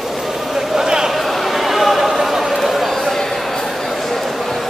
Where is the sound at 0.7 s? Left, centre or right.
Right.